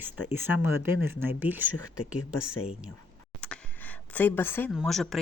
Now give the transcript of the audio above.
І саме один із найбільших таких басейнів. Цей басейн може